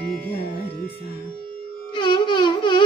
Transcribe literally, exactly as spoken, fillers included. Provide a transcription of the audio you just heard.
రి గ రి సా.